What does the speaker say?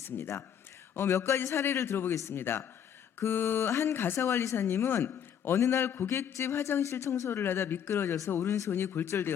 있습니다. 몇 가지 사례를 들어보겠습니다. 그 한 가사관리사님은 어느 날 고객집 화장실 청소를 하다 미끄러져서 오른손이 골절되었습니다.